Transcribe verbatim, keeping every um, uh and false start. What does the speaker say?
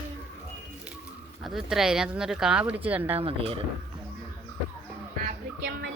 അതും ഇത്ര അതിനകത്തുനിന്നൊരു കാ പിടിച്ച് കണ്ടാൽ മതിയായിരുന്നു. ആഫ്രിക്കൻ.